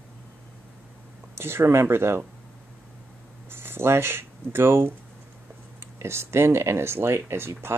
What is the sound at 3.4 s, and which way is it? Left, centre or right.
Speech, right.